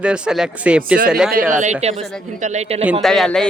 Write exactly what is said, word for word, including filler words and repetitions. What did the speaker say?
Select safety select. Light, ಇಂಥ light ಎಲ್ಲ. ಇಂಥವೆಲ್ಲ.